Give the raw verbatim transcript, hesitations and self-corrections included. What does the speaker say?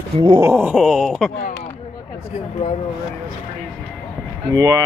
Whoa. Wow. It's getting brighter already. That's crazy. Wow.